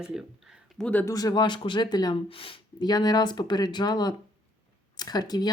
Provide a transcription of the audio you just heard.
Буде дуже важко жителям. Я не раз попереджала харків'ян.